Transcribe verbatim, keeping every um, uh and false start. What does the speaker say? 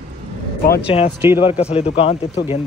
पहुंचे हैं steel workers वाली दुकान, तिथों।